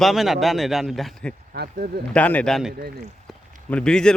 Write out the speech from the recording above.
বামে না, ডানে ডানে ডানে ডানে ডানে, মানে ব্রিজের।